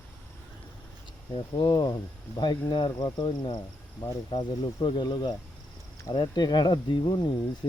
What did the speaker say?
এখন বাইক না আর কতই না, বাড়ির কাজের লোকটাও গেল গা, আর এর টাকাটা দিব নি।